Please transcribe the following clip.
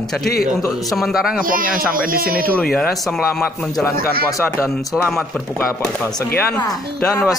Jadi untuk sementara ngevlognya sampai di sini dulu ya. Selamat menjalankan puasa dan selamat berbuka puasa. Sekian dan.